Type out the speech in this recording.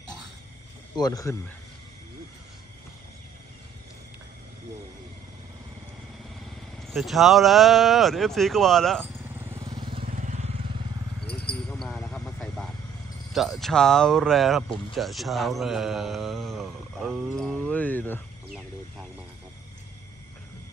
อ้วนขึ้นไหม จะเช้าแล้ว FC ก็มาแล้ว FC ก็มาแล้วครับมาใส่บาตร จะเช้าแล้วครับผมจะเช้าแล้ว เอ้ยนะ กำลังเดินทางมาครับ